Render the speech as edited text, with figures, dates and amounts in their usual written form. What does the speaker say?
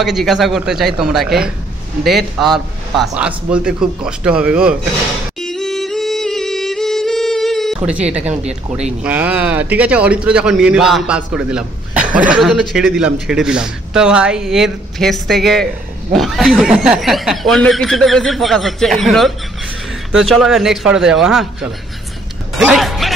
জিজ্ঞাসা করতে চাই তোমরা কে ডেট আর পাস? পাস বলতে খুব কষ্ট হবে গো। করেছি, এটাকে আমি ডেট করেই নি। হ্যাঁ ঠিক আছে, অরিত্র যখন নিয়ে নিলাম আমি পাস করে দিলাম, অরিত্রের জন্য ছেড়ে দিলাম, ছেড়ে দিলাম। তো ভাই এর ফেস থেকে অন্য কিছুতে বেশি ফোকাস হচ্ছে, ইগনোর। তো চলো এবার নেক্সট ফটোতে যাবো। হ্যাঁ চলো।